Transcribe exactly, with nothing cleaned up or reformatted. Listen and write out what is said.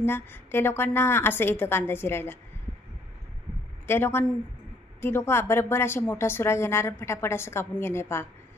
ना, ते लोकांना असं येतं कांदा चिरायला. त्या लोकां ती लोकं बरोबर असे मोठा सुरा घेणार, फटाफट असं कापून घेणार पहा.